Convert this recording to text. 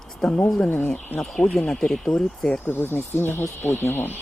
Встановленими на вході на територію церкви Вознесіння Господнього.